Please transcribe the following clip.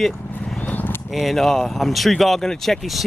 And I'm sure you all going to check his shit.